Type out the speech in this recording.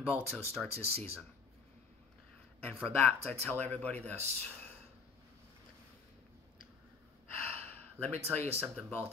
Balto starts his season. And for that, I tell everybody this. Let me tell you something, Balto.